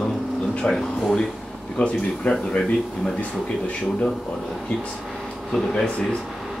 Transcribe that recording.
Don't try and hold it, because if you grab the rabbit, you might dislocate the shoulder or the hips. So the best is